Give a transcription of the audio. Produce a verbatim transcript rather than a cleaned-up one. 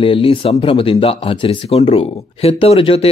ಸಂಭ್ರಮದಿಂದ ಆಚರಿಸಿಕೊಂಡರು. ಹೆತ್ತವರ ಜೊತೆ.